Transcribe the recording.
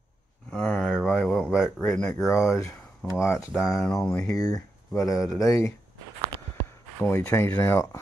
Alright everybody, welcome back to Redneck Garage. The light's dying on me here, but today I'm going to be changing out.